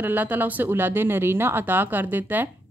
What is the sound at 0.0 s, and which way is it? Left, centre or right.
Speech, right.